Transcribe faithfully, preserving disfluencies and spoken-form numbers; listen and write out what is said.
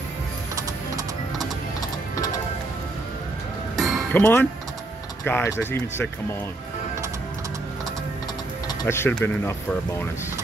Come on. Guys, I even said come on. That should have been enough for a bonus.